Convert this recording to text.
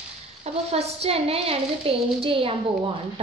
അപ്പോൾ ഫസ്റ്റ് തന്നെ ഞാനിത് പെയിൻറ്റ് ചെയ്യാൻ പോവാണ്.